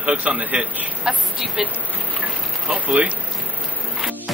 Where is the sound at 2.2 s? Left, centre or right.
Right.